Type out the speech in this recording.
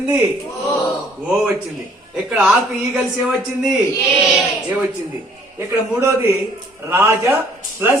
ఓ వచ్చింది. ఇక్కడ ఆకు ఈ కలిసి ఏమొచ్చింది? ఏ వచ్చింది. ఇక్కడ మూడోది రాజ ప్లస్.